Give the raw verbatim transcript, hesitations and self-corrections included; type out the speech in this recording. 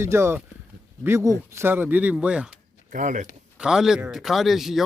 저 미국 사람 이름이 뭐야? 가렛. 가렛 가렛이.